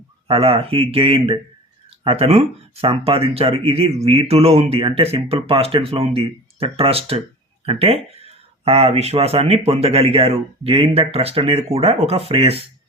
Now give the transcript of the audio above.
అలా he gained, అతను సంపాదించారు. ఇది V2లో ఉంది, అంటే సింపుల్ పాస్ట్ టెన్స్లో ఉంది. The trust అంటే ఆ విశ్వాసాన్ని పొందగలిగారు. Gain the trust అనేది కూడా ఒక ఫ్రేజ్.